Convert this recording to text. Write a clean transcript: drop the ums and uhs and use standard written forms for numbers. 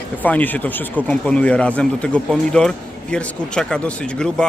Fajnie się to wszystko komponuje razem. Do tego pomidor, pierś kurczaka dosyć gruba.